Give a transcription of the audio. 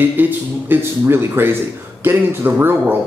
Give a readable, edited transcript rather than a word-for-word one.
It's really crazy. Getting into the real world.